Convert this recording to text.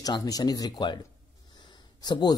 Transmission is required. Suppose